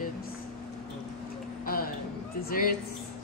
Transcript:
Desserts.